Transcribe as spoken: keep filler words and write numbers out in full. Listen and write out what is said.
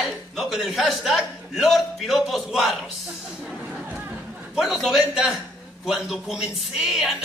¿No? Con el hashtag Lord Piropos Guarros. Fue en los noventa cuando comencé a